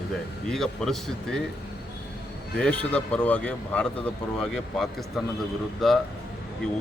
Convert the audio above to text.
ಇದೆ. ಈಗ ಪರಿಸ್ಥಿತಿ ದೇಶದ ಪರವಾಗಿ, ಭಾರತದ ಪರವಾಗಿ, ಪಾಕಿಸ್ತಾನದ ವಿರುದ್ಧ ಈ.